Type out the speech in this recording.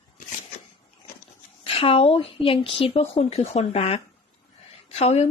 เขายังคิดว่าคุณคือคนรัก เขายัง